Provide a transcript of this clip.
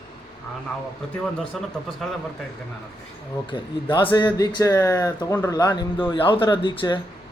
ನಾವು ಪ್ರತಿಯೊಂದು ವರ್ಷವೂ ತಪ್ಪಿಸ್ಕೊಳ್ದೆ ಬರ್ತಾ ಇದ್ದೆ ನಾನು. ಓಕೆ, ಈ ದಾಸಯ್ಯ ದೀಕ್ಷೆ ತೊಗೊಂಡ್ರಲ್ಲ, ನಿಮ್ಮದು ಯಾವ ಥರ ದೀಕ್ಷೆ?